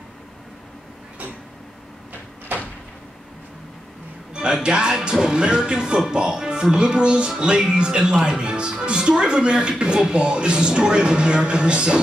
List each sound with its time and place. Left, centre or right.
4.3 s music: right
4.6 s speech: right